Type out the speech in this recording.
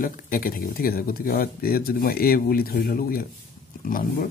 একে থাকিব, ঠিক আছে। গতিকে ইয়াত যদি মই এ বুলি ধৰি ল'লোঁ ইয়াৰ মানবোৰ।